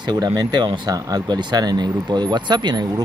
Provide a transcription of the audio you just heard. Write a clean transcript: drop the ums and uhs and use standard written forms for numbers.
Seguramente vamos a actualizar en el grupo de WhatsApp y en el grupo.